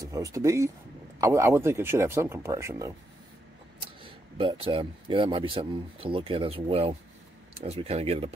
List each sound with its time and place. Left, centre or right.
0.0 s speech: centre